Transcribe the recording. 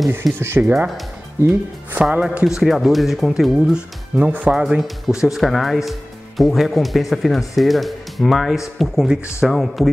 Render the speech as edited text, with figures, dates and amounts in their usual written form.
Difícil chegar, e fala que os criadores de conteúdos não fazem os seus canais por recompensa financeira, mas por convicção, por